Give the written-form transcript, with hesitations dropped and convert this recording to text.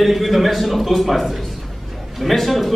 Telling you the mission of Toastmasters. The mission of